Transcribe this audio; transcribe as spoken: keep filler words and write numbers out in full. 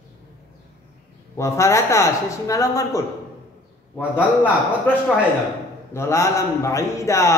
ওয়াফারাতা, সে সীমা লঙ্ঘন করবে। ওয়াদাল্লা, পথভ্রষ্ট হয়ে যাবে। দলালান বাঈদা।